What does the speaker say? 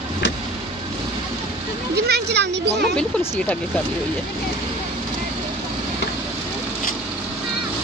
जी, मैं चलानी भी। बिल्कुल सीट आगे कर ली हुई है।